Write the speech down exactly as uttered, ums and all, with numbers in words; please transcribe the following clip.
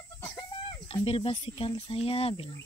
Ambil basikal saya, bilang.